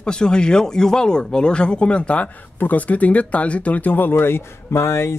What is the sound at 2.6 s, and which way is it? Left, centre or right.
Speech, left.